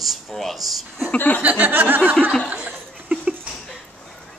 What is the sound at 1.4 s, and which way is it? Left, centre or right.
Speech, right.